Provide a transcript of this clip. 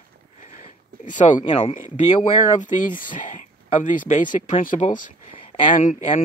So, you know, be aware of these basic principles and